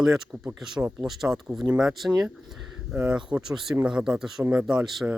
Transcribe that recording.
Невеличку поки що площадку в Німеччині. Хочу всім нагадати, що ми далі.